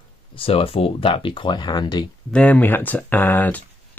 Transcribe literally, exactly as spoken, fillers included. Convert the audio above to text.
So I thought that'd be quite handy. Then we had to add